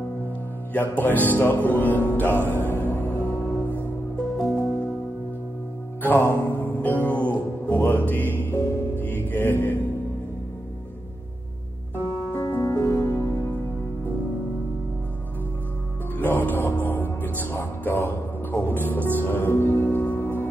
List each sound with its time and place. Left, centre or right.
0.7 s speech: left
2.5 s music: left
4.4 s music: centre
6.6 s music: left
12.0 s music: left
13.0 s music: left
16.2 s music: left